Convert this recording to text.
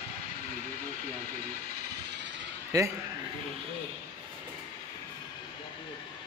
ए.